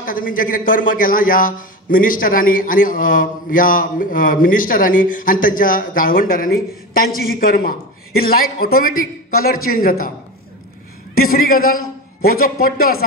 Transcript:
अकादमीन जें कितें कर्म केलां ह्या मिनिस्टरांनी आनी ह्या मिनिस्टरांनी आनी तांच्या जाळवणदारांनी, तांची ही कर्मां, ही light automatic colour change जाता. तिसरी गजाल, हो जो पड्डो आसा.